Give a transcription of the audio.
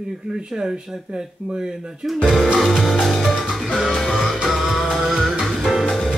Переключаюсь опять мы на тюнер.